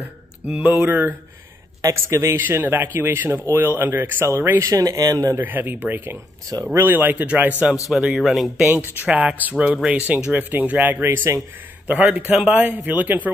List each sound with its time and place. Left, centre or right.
0.0 s speech: centre
1.8 s a man's voice: right
2.4 s speech: right
4.6 s speech: right
5.4 s speech: right
7.9 s speech: centre
8.6 s speech: right
9.0 s speech: right